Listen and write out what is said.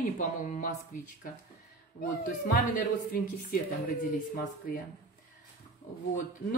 По-моему, москвичка. Вот, то есть мамины родственники все там родились в Москве. Вот.